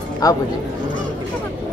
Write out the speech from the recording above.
Apa ji?